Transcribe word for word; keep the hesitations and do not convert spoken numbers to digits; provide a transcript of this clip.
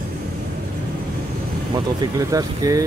Motocicletas que